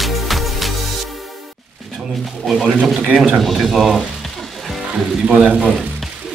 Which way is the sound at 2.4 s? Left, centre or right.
Centre.